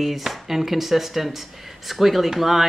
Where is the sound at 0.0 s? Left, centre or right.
Centre.